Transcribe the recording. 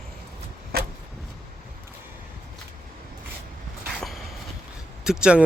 특장은.